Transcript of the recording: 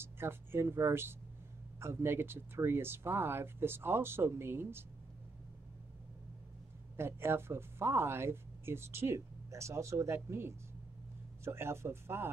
F inverse of negative 3 is 5. This also means that f of 5 is 2. That's also what that means. So f of 5